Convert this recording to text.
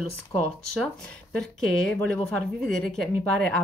Scotch, perché volevo farvi vedere che mi pare.